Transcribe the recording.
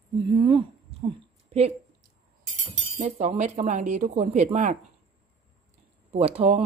พริก เม็ดสองเม็ดกำลังดีทุกคนเผ็ดมาก ปวดท้อง